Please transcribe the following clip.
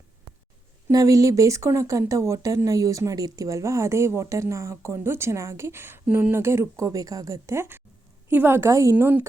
ನಾವಿಲ್ಲಿ ಬೇಯಿಸ್ಕೊಳಕ್ಕಂತ ವಾಟರ್ನ ಯೂಸ್ ಮಾಡಿರ್ತೀವಲ್ವ, ಅದೇ ವಾಟರ್ನ ಹಾಕ್ಕೊಂಡು ಚೆನ್ನಾಗಿ ನುಣ್ಣಗೆ ರುಬ್ಕೋಬೇಕಾಗತ್ತೆ. ಇವಾಗ ಇನ್ನೊಂದು.